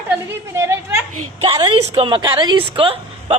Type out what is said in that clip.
కర్ర తీసుకోమ్మా, కర్ర తీసుకో.